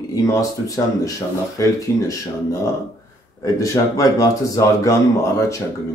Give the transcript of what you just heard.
Իմաստության նշան է, խելքի նշան է, այդ նշանակում է այդ մարդը զարգանում է, առաջ է գնում։